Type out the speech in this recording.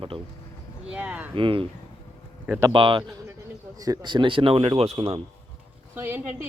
పట్టు. ఎట్ట బాగా చిన్న చిన్న ఉన్నట్టు కోసుకుందాం. సో ఏంటంటే.